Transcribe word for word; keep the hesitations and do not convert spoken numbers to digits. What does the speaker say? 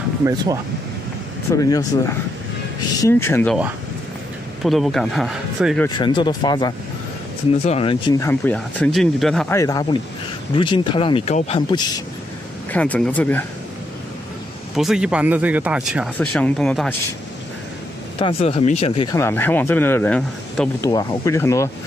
没错，这边就是新泉州啊！不得不感叹，这一个泉州的发展真的是让人惊叹不已啊！曾经你对他爱答不理，如今他让你高攀不起。看整个这边，不是一般的这个大气啊，是相当的大气。但是很明显可以看到，来往这边的人都不多啊。我估计很多。